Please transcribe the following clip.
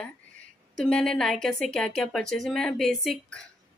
तो मैंने नायका से क्या क्या परचेज, मैं बेसिक।